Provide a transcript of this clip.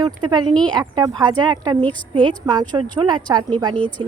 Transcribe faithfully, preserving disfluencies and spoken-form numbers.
উঠতে পারিনি। একটা ভাজা, একটা মিক্সড ভেজ, মাংসর ঝোল আর চাটনি বানিয়েছিলাম।